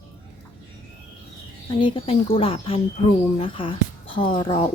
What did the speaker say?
อันนี้ก็เป็นกุหลาบพันธุ์พลูมนะคะ พอรอ.